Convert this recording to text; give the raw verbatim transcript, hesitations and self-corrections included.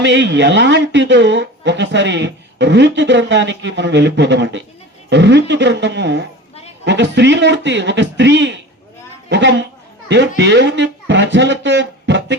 ఆమె ఎలాంటిదో ఒకసారి రూతు గ్రంథానికి మనం వెళ్ళిపోదామండి. రూతు గ్రంథము ఒక స్త్రీమూర్తి, ఒక స్త్రీ, ఒక దేవు- దేవుని ప్రజలతో. ప్రతి.